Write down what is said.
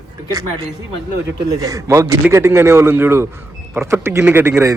Cricket mat వేసి మధ్యలో చెట్టు వదిలేశారు. మా గిన్నె కటింగ్ అనేవాళ్ళని చూడు, పర్ఫెక్ట్ గిన్నె కటింగ్ రా ఇది.